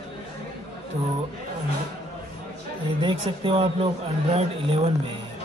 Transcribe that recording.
तो ये देख सकते हो आप लोग एंड्रॉयड 11 में है।